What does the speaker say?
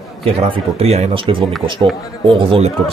Και γράφει το 3-1 στο 78ο λεπτό.